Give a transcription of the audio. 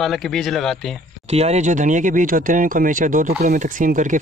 पालक के बीज लगाते हैं। तो यार ये जो धनिया के बीज होते हैं इनको हमेशा दो टुकड़ों में तकसीम करके।